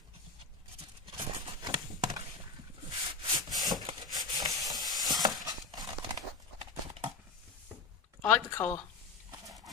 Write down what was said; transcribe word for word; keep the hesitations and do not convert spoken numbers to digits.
I like the colour.